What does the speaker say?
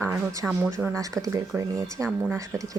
আর হচ্ছে আম্মুর জন্য নাশপাতি বের করে নিয়েছি। আম্মু নাশপাতি খেতে।